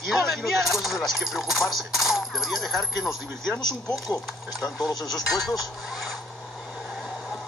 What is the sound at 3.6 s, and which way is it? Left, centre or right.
Speech, left.